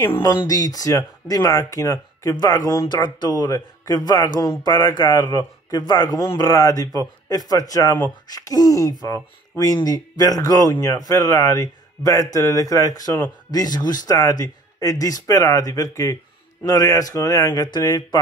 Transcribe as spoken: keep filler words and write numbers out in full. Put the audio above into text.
Immondizia di macchina che va come un trattore, che va come un paracarro, che va come un bradipo e facciamo schifo. Quindi vergogna Ferrari, Vettel e Leclerc sono disgustati e disperati perché non riescono neanche a tenere il passo.